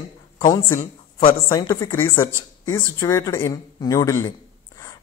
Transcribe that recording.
Council for Scientific Research is situated in New Delhi.